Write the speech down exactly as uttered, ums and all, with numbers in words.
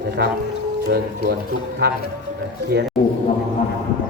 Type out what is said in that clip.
นะครับ เชิญชวนทุกท่านนะเขียน ลำพัน